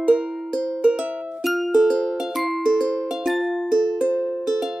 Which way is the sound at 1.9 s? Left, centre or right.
Right.